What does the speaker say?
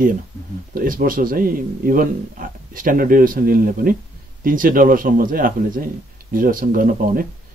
दिएन। तर यस वर्ष चाहिँ even standard deduction लिनेले पनि $300सम्म चाहिँ आफूले चाहिँ डिडक्सन गर्न पाउने।